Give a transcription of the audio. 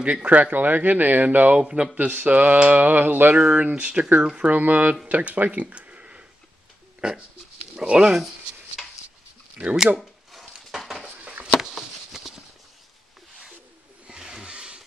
Get crack-a-lackin' and open up this letter and sticker from Tex Viking. All right, hold on. Here we go.